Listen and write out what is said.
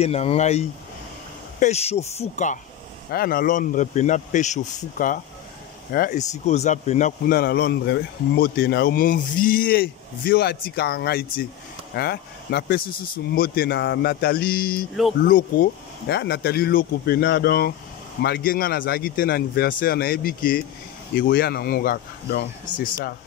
Na ngai Pesho Fuka aya na Londres mpena, Pesho Fuka, esika oza mpena kuna na Londres, mbote na yo mon vieux, vieux oyo atikaka ngai te. Napesi susu mbote na Nathalie Loko, Nathalie Loko mpena. Donc malgré ngai nazalaki te na anniversaire, nayebi ke ekoya nango kaka. Donc c'est ça.